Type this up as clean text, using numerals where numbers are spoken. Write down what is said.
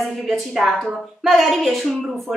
Che vi ho citato, magari vi esce un brufolo.